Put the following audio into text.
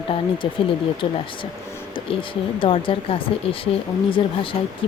নিচে ফেলে দিয়ে চলে আসছে। তো এসে দরজার কাছে এসে ও নিজের ভাষায় কি